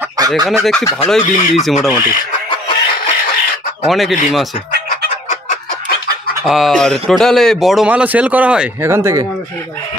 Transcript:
আর এখানে দেখছি ভালোই ডিম দিয়েছে, মোটামুটি অনেকে ডিম আছে। আর টোটালে বড় মালও সেল করা হয় এখান থেকে?